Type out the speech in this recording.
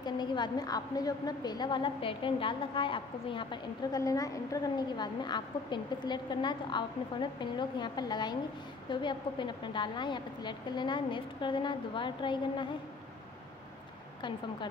करने के बाद में आपने जो अपना पहला वाला पैटर्न डाल रखा है आपको वो यहाँ पर एंटर कर लेना है। एंटर करने के बाद में आपको पिन पे सिलेक्ट करना है। तो आप अपने फ़ोन में पिन लॉक यहाँ पर लगाएंगे, जो भी आपको पिन अपना डालना है यहाँ पर सिलेक्ट कर लेना है, नेक्स्ट कर देना है, दोबारा ट्राई करना है, कंफर्म कर।